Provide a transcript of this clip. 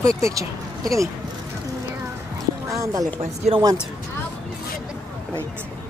Quick picture. Look at me. No. Ándale pues. You don't want to. Wait.